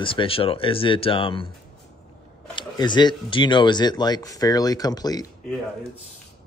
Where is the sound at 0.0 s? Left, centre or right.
Centre.